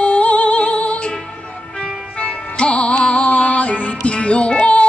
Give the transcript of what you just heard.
海中。